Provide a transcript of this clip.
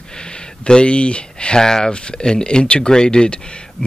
They have an integrated